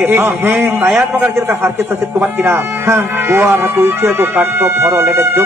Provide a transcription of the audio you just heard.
ᱦᱮᱸ᱾ ᱛᱟᱭᱟᱱ ᱵᱚᱸᱜᱟ ᱪᱮᱫ ᱞᱮᱠᱟ ᱦᱟᱨᱠᱮᱛ ᱥᱟᱥᱮᱛ ᱠᱚ ᱮᱢᱟᱫ ᱠᱤᱱᱟ᱾ ᱦᱮᱸ᱾ ᱜᱳᱣᱟᱨ ᱦᱟᱹᱠᱩ, ᱤᱪᱟᱹᱜ ᱦᱟᱹᱠᱩ, ᱠᱟᱴᱠᱚᱢ, ᱦᱚᱨᱚ, ᱞᱮᱸᱰᱮᱫ,